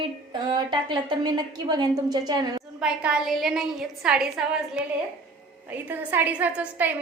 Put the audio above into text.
टाकला तर मी नक्की बघेन तुमच्या चॅनल. अजून बायका आलेले नाही आहेत, 6:30 वाजलेले आहेत. इथं 6:30चाच टाईम.